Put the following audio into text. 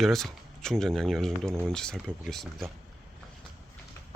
그래서 충전량이 어느 정도 나오는지 살펴보겠습니다.